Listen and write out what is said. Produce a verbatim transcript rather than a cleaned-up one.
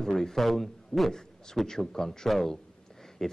Delivery phone with switch hook control. If